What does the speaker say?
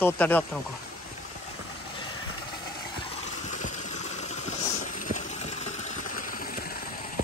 ってあれだったのか。